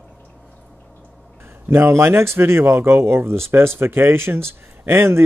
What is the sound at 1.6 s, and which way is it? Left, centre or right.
Speech, right.